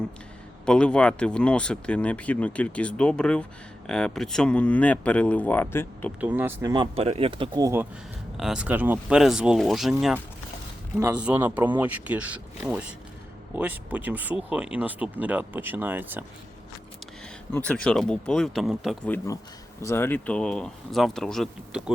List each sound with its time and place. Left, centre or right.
0.6 s speech: centre
6.1 s speech: centre
10.9 s speech: centre
17.5 s speech: centre